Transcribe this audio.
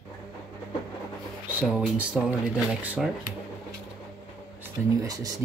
So we install already the Lexar. It's the new SSD.